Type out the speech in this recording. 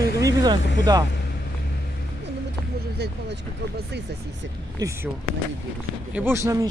Мне без разницы, куда. Не, ну мы тут можем взять палочку колбасы и сосисек. И все. На неделю. И больше нам.